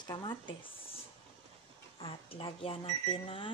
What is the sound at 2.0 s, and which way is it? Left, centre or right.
Speech, left.